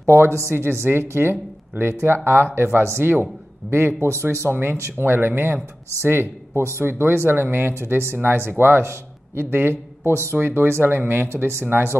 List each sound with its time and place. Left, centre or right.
0.0 s speech: right
6.0 s speech: right